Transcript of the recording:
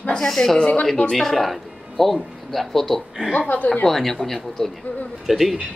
Masih ada yang disimpan poster? Indonesia itu. Oh, enggak, foto. Oh, fotonya. Aku hanya punya fotonya. Jadi